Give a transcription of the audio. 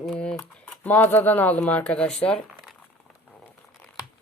Mağazadan aldım arkadaşlar.